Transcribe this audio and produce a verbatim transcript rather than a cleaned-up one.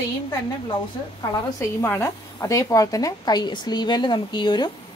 Same തന്നെ blouse colour same ആണ്. അതേപോലെ തന്നെ കൈ സ്ലീവിൽ നമുക്ക് ഈ ഒരു